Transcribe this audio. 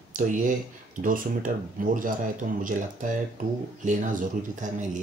तो ये 200 मीटर मोड़ जा रहा है, तो मुझे लगता है 2 लेना ज़रूरी था, मैं लिया।